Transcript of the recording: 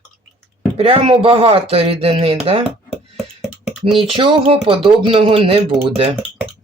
Прямо багато рідини, да? Нічого подобного не буде.